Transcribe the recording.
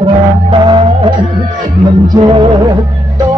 មិនយក។